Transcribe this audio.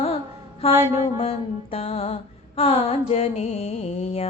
Hanumantha Anjaneya.